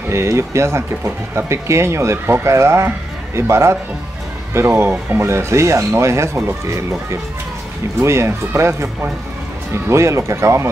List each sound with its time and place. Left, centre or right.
0.1 s speech: right
8.0 s speech: right
9.8 s speech: right